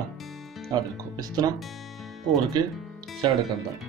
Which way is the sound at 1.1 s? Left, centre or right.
Centre.